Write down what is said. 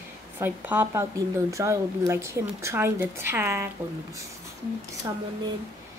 If I pop out the Indojaw, it will be like him trying to attack or maybe sweep someone in.